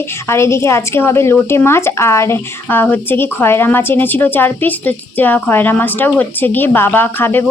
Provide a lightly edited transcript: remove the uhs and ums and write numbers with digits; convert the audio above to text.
আর এদিকে আজকে হবে লোটে মাছ, আর হচ্ছে কি খয়রা মাছ এনেছিল 4 পিস। তো খয়রা মাছটাও হচ্ছে গিয়ে বাবা খাবে।